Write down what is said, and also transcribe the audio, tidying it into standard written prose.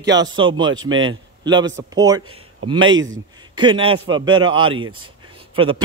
Y'all so much, man. Love and support. Amazing. Couldn't ask for a better audience. For the